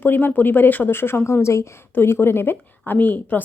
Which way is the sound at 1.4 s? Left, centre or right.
Left.